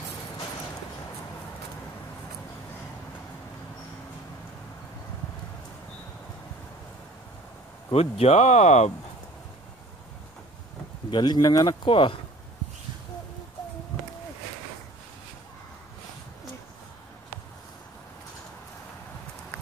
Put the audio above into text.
Good job! Galing ng anak ko ah.